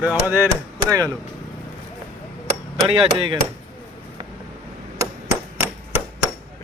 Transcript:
আমাদের কোথায় গেল, দাঁড়িয়ে আছে এখানে।